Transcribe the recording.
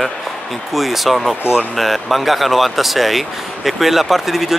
In cui sono con Mangaka 96 e quella parte di video.